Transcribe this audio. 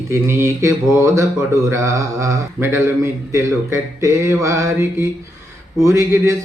ఇది నీకే బోధపడురా. మెడలు మిద్దెలు కట్టే వారికి ఊరిగిడి.